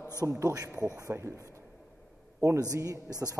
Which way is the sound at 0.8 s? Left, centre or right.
Left.